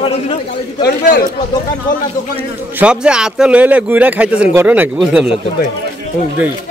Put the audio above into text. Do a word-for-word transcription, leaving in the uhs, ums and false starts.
সব যে হাতে লইলে গুইরা খাইতেছেন, ঘটনা কি বুঝলাম না তো।